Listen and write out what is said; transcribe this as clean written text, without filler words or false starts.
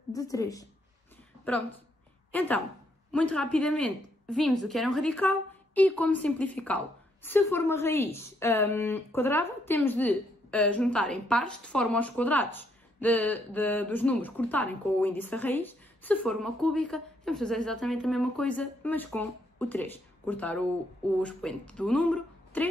De 3. Pronto. Então, muito rapidamente, vimos o que era um radical e como simplificá-lo. Se for uma raiz quadrada, temos de juntar em pares, de forma aos quadrados dos números cortarem com o índice da raiz. Se for uma cúbica, vamos fazer exatamente a mesma coisa, mas com o 3. Cortar o expoente do número 3.